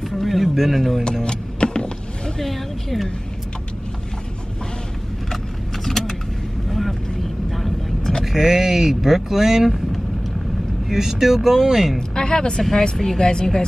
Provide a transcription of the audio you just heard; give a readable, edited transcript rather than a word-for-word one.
For real. You've been annoying though. Okay, I don't care. It's fine. I don't have to be not annoying to you. Okay, Brooklyn. You're still going. I have a surprise for you guys, and you guys